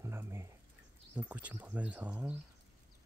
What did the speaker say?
복남이 눈꽃 좀 보면서.